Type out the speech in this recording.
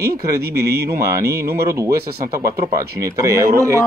Incredibili Inumani, numero 2, 64 pagine, 3,30 euro.